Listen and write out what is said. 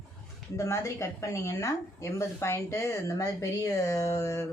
இந்த மாதிரி கட் பண்ணிங்கன்னா 80 பாயிண்ட்டு இந்த மாதிரி பெரிய.